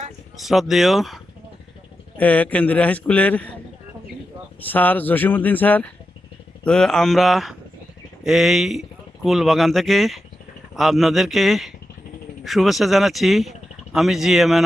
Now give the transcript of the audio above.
শ্রদ্ধেয় কেন্দ্রীয় হাই স্কুলের স্যার জসিমউদ্দিন স্যার। তো আমরা এই কুল বাগান থেকে আপনাদেরকে শুভেচ্ছা জানাচ্ছি। আমি GMN।